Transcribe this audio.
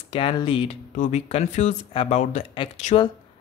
Can lead to be confused about the actual